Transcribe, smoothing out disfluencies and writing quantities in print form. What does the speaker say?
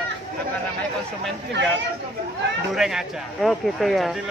Apa namanya, konsumen tinggal goreng aja. Oh gitu ya. Jadi.